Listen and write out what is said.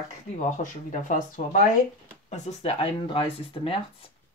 Die Woche schon wieder fast vorbei. Es ist der 31. März.